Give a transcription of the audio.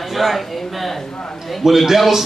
Right. Amen. When the devil